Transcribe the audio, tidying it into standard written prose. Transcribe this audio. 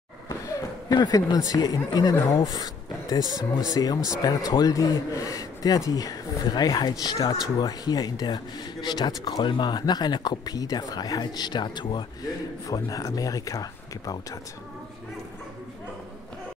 Wir befinden uns hier im Innenhof des Museums Bartholdi, der die Freiheitsstatue hier in der Stadt Colmar nach einer Kopie der Freiheitsstatue von Amerika gebaut hat.